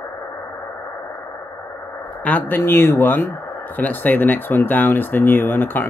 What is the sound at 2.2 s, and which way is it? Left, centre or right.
Speech, left.